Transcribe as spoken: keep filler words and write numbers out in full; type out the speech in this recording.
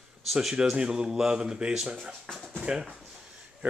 So she does need a little love in the basement. Okay.